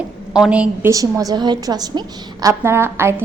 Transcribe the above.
অনেক বেশি মজা হয়, ট্রাস্ট মি। আপনারা আই.